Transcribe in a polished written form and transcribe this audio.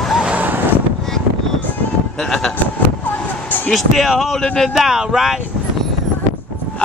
You're still holding it down, right?